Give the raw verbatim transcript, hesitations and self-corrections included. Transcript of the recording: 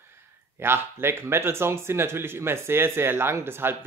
Ja, Black Metal Songs sind natürlich immer sehr, sehr lang, deshalb